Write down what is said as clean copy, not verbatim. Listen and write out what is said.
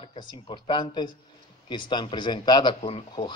Marcas importantes que están presentadas con